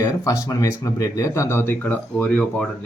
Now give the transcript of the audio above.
First మనం వేసుకున్న bread layer, దాని తర్వాత ఇక్కడ ఓరియో పౌడర్.